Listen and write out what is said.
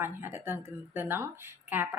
បញ្ហាទាក់ទងទៅនឹងការ